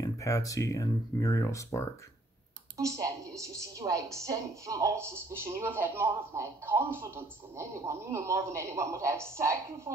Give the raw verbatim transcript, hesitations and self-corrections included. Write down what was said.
And Patsy and Muriel Spark. Sandys, you see, you are exempt from all suspicion. You have had more of my confidence than anyone. You know more than anyone what I have sacrificed.